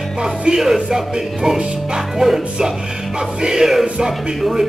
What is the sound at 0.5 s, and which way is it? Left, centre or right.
Speech, centre.